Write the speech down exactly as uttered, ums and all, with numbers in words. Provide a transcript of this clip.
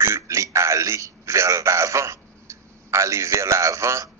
Ke li ale vers l'avant, aller vers l'avant.